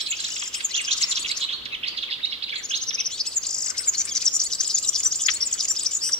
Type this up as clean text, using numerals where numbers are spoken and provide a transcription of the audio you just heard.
(no speech)